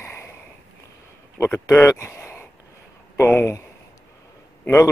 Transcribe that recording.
Look at that. Boom. Another